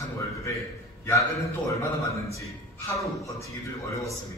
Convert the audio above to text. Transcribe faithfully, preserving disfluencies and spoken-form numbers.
월급에 야근은 또 얼마나 많은지 하루 버티기도 어려웠습니다.